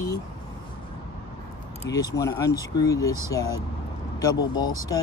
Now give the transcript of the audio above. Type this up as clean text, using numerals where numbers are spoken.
You just want to unscrew this double ball stud.